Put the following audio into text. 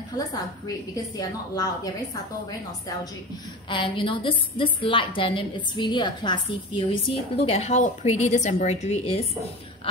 Colors are great because they are not loud, they are very subtle, very nostalgic. And you know, this light denim, it's really a classy feel. You see, look at how pretty this embroidery is.